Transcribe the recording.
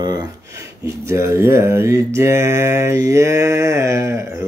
Hidayah, hidayah.